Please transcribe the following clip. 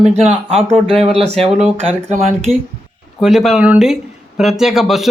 Auto డ్రైవర్ల సేవలు కార్యక్రమానికి కొల్లిపర నుండి ప్రత్యేక బస్సు.